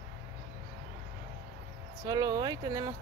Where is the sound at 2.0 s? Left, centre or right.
Centre.